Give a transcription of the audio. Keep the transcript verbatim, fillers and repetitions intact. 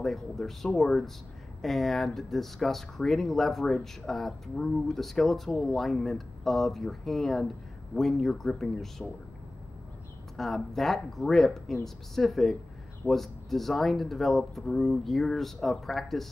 They hold their swords and discuss creating leverage uh, through the skeletal alignment of your hand when you're gripping your sword. Um, that grip in specific was designed and developed through years of practice.